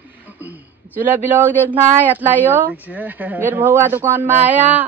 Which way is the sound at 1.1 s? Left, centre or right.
Centre.